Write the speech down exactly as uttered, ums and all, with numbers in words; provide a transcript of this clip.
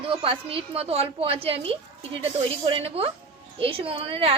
দেবো পাঁচ মিনিট মতো অল্প আছে আমি পিঠেটা তৈরি করে নেব। এই সময় উনুনের।